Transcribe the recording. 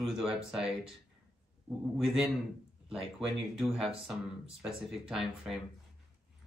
The website within, like, when you do have some specific time frame.